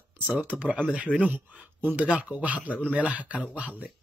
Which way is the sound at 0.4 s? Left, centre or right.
Right.